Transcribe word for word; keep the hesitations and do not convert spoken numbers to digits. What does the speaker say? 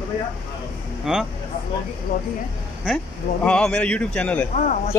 हाँ व्लॉगिंग है? हैं? हाँ, मेरा यूट्यूब चैनल है।